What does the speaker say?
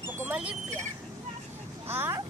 Poco más limpia. Ah.